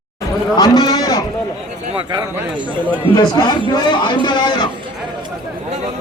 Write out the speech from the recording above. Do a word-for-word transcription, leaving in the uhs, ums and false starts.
ஐம்பதாயிரம். இந்த ஸ்கார்பியோ ஐம்பதாயிரம்.